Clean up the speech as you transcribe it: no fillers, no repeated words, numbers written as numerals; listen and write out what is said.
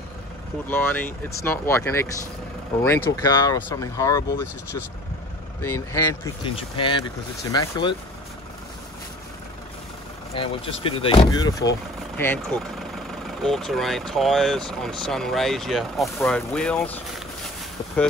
Hood lining. It's not like an ex-rental car or something horrible. This has just been handpicked in Japan because it's immaculate. And we've just fitted these beautiful Hankook all-terrain tyres on Sunraysia off-road wheels. The